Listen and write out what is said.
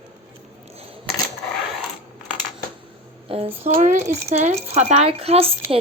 Sonra ise Faber-Castell.